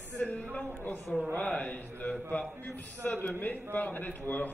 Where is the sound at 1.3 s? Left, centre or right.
Left.